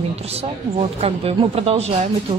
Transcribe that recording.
Винтерса. Вот, как бы мы продолжаем. Это